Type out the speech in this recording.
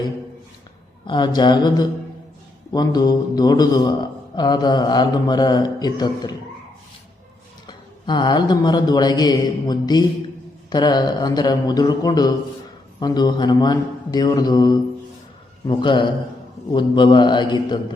ಆ ಜಾಗದ ಒಂದು ದೊಡ್ಡದು ಆದ ಆಲದ ಮರ ಇತ್ತತ್ರಿ. ಆ ಆಲದ ಮರದ ಒಳಗೆ ಮುದ್ದಿ ಥರ ಅಂದ್ರೆ ಮುದುಡ್ಕೊಂಡು ಒಂದು ಹನುಮಾನ್ ದೇವ್ರದ್ದು ಮುಖ ಉದ್ಭವ ಆಗಿತ್ತಂತ.